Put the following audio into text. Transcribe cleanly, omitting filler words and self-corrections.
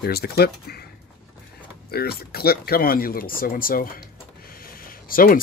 There's the clip. There's the clip. Come on, you little so-and-so. So-and-so.